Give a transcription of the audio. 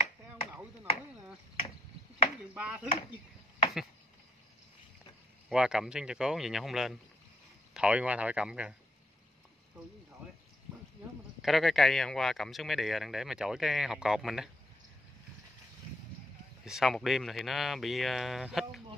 Theo ông nội tôi nổi nè. Xuống chừng 3 thước. Qua cầm xuống cho cố vậy nhau không lên. Thội qua thội cầm kìa. Cái đó cái cây hôm qua cầm xuống mấy đìa để mà chổi cái hộp cột mình đó. Thì sau một đêm thì nó bị hít.